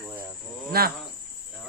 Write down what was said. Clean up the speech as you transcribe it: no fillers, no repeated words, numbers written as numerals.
না।